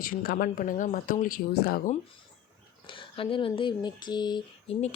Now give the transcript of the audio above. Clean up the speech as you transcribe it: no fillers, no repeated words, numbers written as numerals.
Comment பண்ணுங்கள், மற்றவங்களுக்கு use ஆகும். அண்ட் then வந்து இன்றைக்கி.